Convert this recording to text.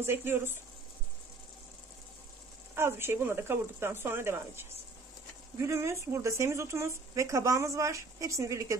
Ekliyoruz. Az bir şey bununla da kavurduktan sonra devam edeceğiz. Gülümüz, burada semizotumuz ve kabağımız var. Hepsini birlikte.